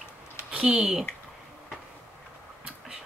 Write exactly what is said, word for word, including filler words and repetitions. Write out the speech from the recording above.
Key.